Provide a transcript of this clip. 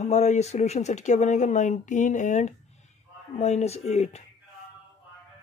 हमारा ये solution set क्या बनेगा, 19 एंड -8।